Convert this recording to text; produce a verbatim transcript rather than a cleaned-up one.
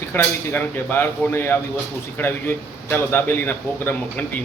શીખડાવી છે, કારણ કે બાળકોને આવી વસ્તુ શીખડાવી જોઈએ. ચાલો, દાબેલીના પ્રોગ્રામમાં કન્ટિન્યુ.